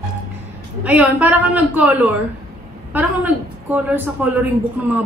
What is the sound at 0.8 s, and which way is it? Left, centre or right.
A woman's voice, centre.